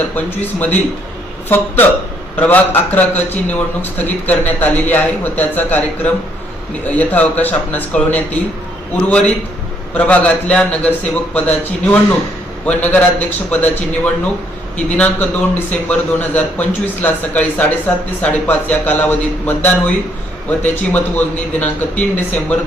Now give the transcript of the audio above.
25 मधील फक्त प्रभाग 11 क ची निवडणूक स्थगित करण्यात आलेली आहे व त्याचा कार्यक्रम यथावकाश आपणास कळवण्यात येईल. उर्वरित प्रभागातल्या नगरसेवक पदाची निवडणूक व नगराध्यक्ष पदाची निवडणूक ही दिनांक 2 डिसेंबर 2025ला सकाळी 7:30 ते 5:30 या कालावधीत मतदान होईल व त्याची मतमोजणी दिनांक 3 डिसेंबर.